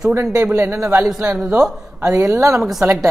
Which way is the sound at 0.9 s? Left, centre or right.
Centre.